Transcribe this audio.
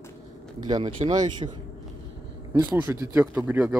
Для начинающих. Не слушайте тех, кто говорит.